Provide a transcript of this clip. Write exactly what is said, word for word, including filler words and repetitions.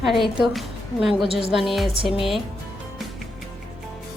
আর এই তো mango juice বানিয়েছে মেয়ে।